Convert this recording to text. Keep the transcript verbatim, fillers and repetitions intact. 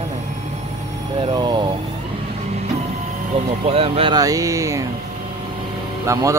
Pero como pueden ver ahí, la moto.